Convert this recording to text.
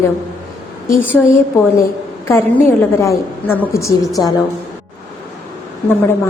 ഈശോയെ പോലെ കരുണയുള്ളവരായി നമുക്ക് ജീവിച്ചാലോ? നമ്മുടെ.